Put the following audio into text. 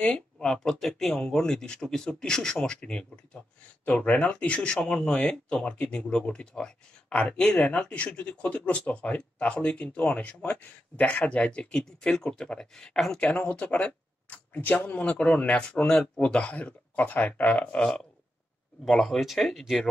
প্রত্যেকটি অঙ্গ নির্দিষ্ট কিছু টিস্যু সমষ্টি নিয়ে গঠিত। তো রেনাল টিস্যু সমন্বয়ে তোমার কিডনিগুলো গঠিত হয়। আর এই রেনাল টিস্যু যদি ক্ষতিগ্রস্ত হয় তাহলে কিন্তু অনেক সময় দেখা যায় যে কিডনি ফেল করতে পারে। এখন কেন হতে পারে? যেমন মনে করো নেফ্রনের প্রদাহের কথা একটা বলা হয়েছে যে।